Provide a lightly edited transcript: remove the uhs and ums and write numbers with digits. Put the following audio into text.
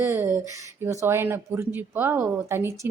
இவ சோயனை புரிஞ்சுப்பா, தனிச்சு.